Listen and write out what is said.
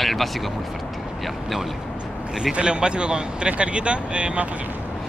El básico es muy fuerte. Ya, démosle. ¿Estás listo? Hacerle un básico con tres carguitas es más fácil.